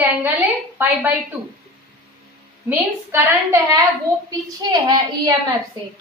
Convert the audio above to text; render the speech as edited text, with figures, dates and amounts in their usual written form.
Angle pi by 2 means current है वो पीछे है ईएमएफ से।